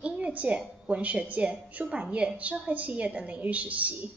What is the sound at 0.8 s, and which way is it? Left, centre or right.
A woman's voice, right.